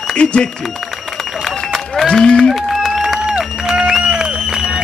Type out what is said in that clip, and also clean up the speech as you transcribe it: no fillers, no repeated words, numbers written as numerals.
I děti. Dík.